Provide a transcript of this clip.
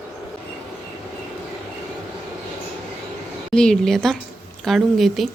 इडली आता काढून घेते.